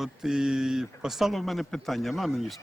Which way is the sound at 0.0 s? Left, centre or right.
Centre.